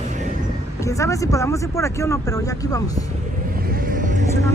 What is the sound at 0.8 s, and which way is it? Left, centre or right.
Speech, centre.